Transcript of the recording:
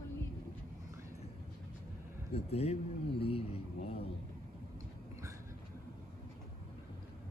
The day we were leaving, wow.